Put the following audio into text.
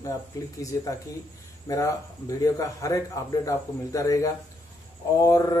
आप क्लिक कीजिए ताकि मेरा वीडियो का हर एक अपडेट आपको मिलता रहेगा। और।